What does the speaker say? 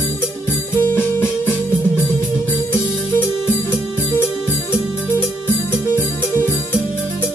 (no speech)